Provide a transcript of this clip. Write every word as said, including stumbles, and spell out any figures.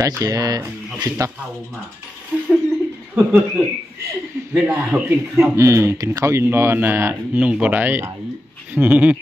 Cái chế chỉ tập เข้ามา เวลาเขากินข้าว อืมกินข้าวอินรอนะนุ่งบ่ได้